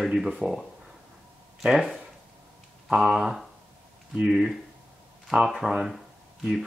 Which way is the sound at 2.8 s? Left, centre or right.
Centre.